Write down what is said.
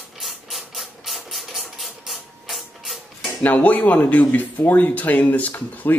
Now what you want to do before you tighten this completely